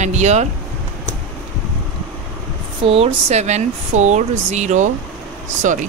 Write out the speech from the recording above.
And here 4740, sorry.